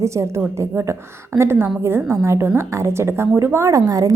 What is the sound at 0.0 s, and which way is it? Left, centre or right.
A woman's voice, right.